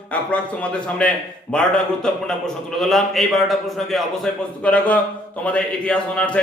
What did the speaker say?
Approx তোমাদের সামনে 12টা গুরুত্বপূর্ণ প্রশ্ন তুলে ধরলাম। এই 12টা প্রশ্নকে অবশ্যই প্রস্তুত করে রাখো। তোমাদের ইতিহাস অনার্সের।